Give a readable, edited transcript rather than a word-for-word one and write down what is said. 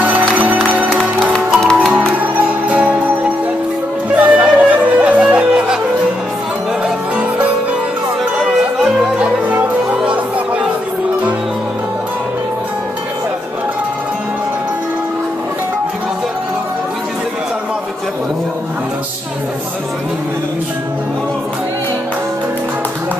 Όλα σε θυμίζουν.